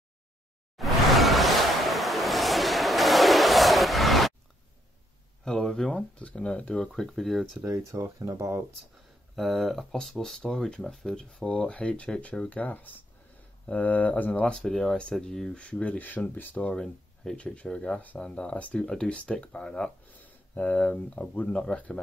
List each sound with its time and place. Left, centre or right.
0.7 s a sound: centre
5.4 s speech: centre
7.0 s speech: centre
7.6 s speech: right
8.3 s speech: right
9.3 s speech: centre; by 14.4 s left
14.4 s speech: centre
16.8 s speech: centre